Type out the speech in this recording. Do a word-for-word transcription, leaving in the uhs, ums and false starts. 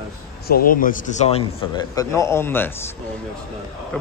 Sort of almost designed for it, but not on this. Not on this, no.